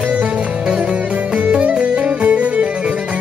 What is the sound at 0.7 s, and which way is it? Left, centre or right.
Music, right.